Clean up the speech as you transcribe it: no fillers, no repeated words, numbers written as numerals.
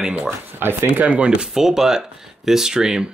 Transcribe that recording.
Anymore. I think I'm going to full butt this stream.